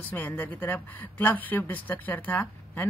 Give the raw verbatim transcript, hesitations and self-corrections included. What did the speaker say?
उसमें अंदर की तरफ club shaped structure था, है।